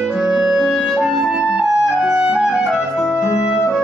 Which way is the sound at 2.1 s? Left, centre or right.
Centre.